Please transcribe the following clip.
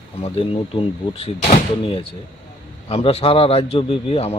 আমাদের নতুন বোর্ড সিদ্ধান্ত নিয়েছে, আমরা সারা রাজ্যব্যাপী।